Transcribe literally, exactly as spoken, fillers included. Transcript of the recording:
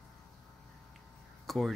Gorgeous.